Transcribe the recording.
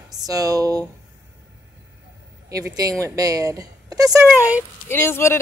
So everything went bad. But that's all right. It is what it